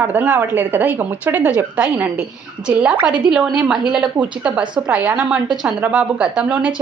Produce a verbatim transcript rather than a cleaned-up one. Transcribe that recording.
అర్థం కావట్లేదు కదా, ఇక ముచ్చటేందో చెప్తా వినండి. జిల్లా పరిధిలోనే మహిళలకు ఉచిత బస్సు ప్రయాణం అంటూ చంద్రబాబు గతంలోనే.